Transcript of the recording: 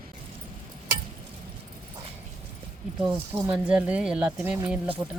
இப்போ உப்பு மஞ்சள் எல்லாத்தையுமே மீனில் போட்டு.